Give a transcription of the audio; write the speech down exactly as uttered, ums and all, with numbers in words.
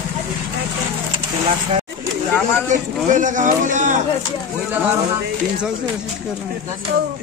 तीन साल से ऐसे कर रहे हैं।